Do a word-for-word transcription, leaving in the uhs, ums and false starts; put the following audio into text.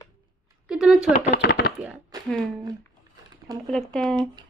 कितना छोटा छोटा प्याज। हम्म हमको लगता है।